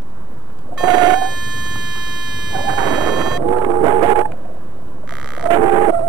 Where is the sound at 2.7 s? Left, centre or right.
Right.